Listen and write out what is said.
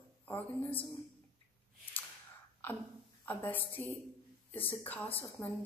Organism. Obesity is the cause of many.